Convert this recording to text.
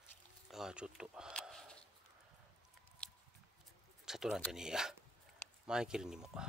だからちょっとチャトランじゃねえや、マイケルにも。